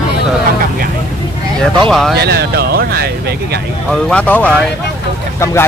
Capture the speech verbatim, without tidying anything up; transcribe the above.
Không cầm gậy. Vậy tốt rồi. Vậy là đỡ thầy về cái gậy. Ừ, quá tốt rồi. Cầm gậy.